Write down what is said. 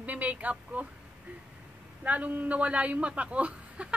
Make up ko. Lalong nawala yung mata ko.